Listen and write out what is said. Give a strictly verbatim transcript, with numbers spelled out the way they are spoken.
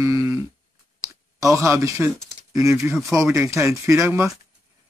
Auch habe ich in dem Video vor wieder einen kleinen Fehler gemacht.